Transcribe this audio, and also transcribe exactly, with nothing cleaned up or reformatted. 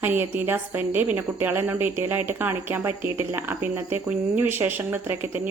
അനിയത്തീന്റെ husband, പിന്നെ കുട്ടികളെയൊന്നും detail ആയിട്ട് കാണിക്കാൻ പറ്റിയിട്ടില്ല. അപ്പോൾ ഇന്നത്തെ കുഞ്ഞു വിശേഷങ്ങൾ ഇത്രയൊക്കെ തന്നെ.